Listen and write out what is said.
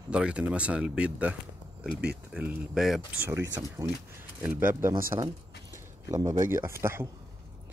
لدرجة ان مثلا البيت ده، الباب، sorry سامحوني، الباب ده مثلا لما باجي افتحه.